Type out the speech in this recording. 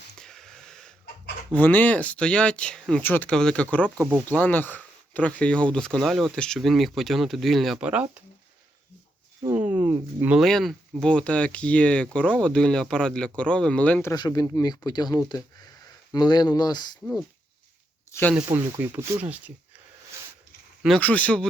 Вони стоять, ну, чого така велика коробка, бо в планах трохи його вдосконалювати, щоб він міг потягнути доїльний апарат. Ну, млин, бо так як є корова, доїльний апарат для корови, млин треба, щоб він міг потягнути. Млин у нас, ну, я не пам'ятаю якої потужності. Ну, якщо все буде.